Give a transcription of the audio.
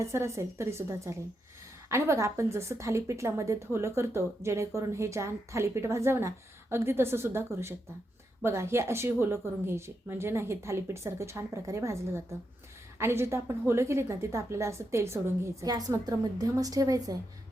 काळसर असेल तरीसुद्धा चालेल. आणि बघा, आपण जसं थालीपीठला मध्ये होलं करतो, जेणेकरून हे छान थालीपीठ भाजावं ना, अगदी तसंसुद्धा करू शकता. बघा, हे अशी होलं करून घ्यायची, म्हणजे ना हे थालीपीठसारखं छान प्रकारे भाजलं जातं. आणि जिथं आपण होलं केलीत ना, तिथं आपल्याला असं तेल सोडून घ्यायचं. गॅस मात्र मध्यमच ठेवायचं आहे.